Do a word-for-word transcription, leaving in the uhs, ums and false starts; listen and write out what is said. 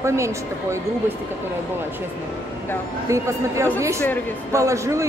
Поменьше такой грубости, которая была, честно. Да. Ты посмотрел вещь, сервис, да. Положил.